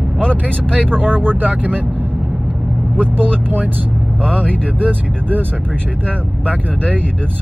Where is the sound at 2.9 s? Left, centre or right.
Right.